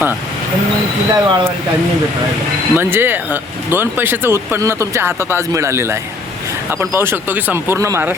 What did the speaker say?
पण मग तिला वाळवायला टाईम नाही भेटू राहिला. म्हणजे दोन पैशाचं उत्पन्न तुमच्या हातात आज मिळालेलं आहे. आपण पाहू शकतो की संपूर्ण महाराष्ट्र.